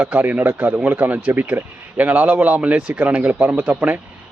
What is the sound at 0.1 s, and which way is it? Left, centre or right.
Speech, right.